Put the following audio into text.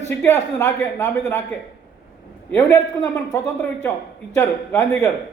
సిగ్గేస్తుంది నాకే, నా మీద నాకే. ఏమి నేర్చుకుందాం? మనం స్వతంత్రం ఇచ్చారు గాంధీ గారు.